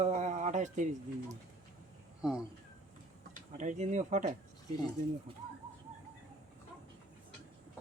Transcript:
28-30 দিন। 28 দিনেও ফোটে, 30 দিনেও ফোটে।